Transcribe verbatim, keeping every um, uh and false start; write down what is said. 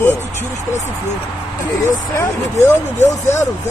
Oito tiros pela civil. Entendeu? Sério? Não deu, não deu, zero.